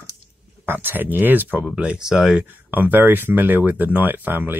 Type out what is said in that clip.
about 10 years probably. So I'm very familiar with the Knight family.